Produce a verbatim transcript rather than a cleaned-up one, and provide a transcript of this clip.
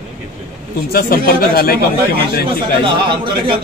घेतलेला आहे. तुमचा संपर्क झालाय का मुख्यमंत्र्यांशी काही? हा अंतर्गत.